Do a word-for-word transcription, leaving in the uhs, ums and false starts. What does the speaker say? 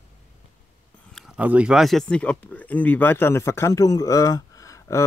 Also ich weiß jetzt nicht, ob inwieweit da eine Verkantung äh, äh,